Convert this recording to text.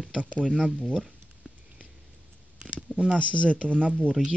Такой набор. У нас из этого набора